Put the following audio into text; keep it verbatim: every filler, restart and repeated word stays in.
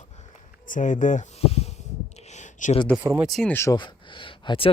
Ця йде через деформаційний шов, а ця.